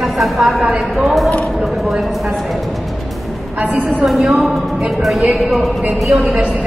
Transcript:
La zapata de todo lo que podemos hacer. Así se soñó el proyecto de biodiversidad.